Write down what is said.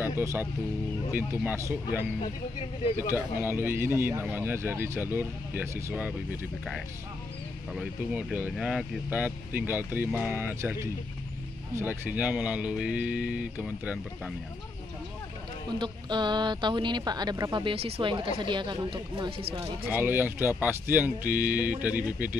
Atau satu pintu masuk yang tidak melalui ini namanya jadi jalur beasiswa BPDPKS. Kalau itu modelnya kita tinggal terima jadi. Seleksinya melalui Kementerian Pertanian. Untuk tahun ini Pak, ada berapa beasiswa yang kita sediakan untuk mahasiswa itu? Kalau yang sudah pasti yang dari BPD.